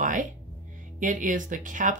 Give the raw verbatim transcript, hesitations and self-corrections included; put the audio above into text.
Y. It is the capital.